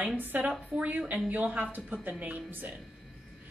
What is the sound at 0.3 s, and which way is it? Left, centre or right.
A woman's voice, right.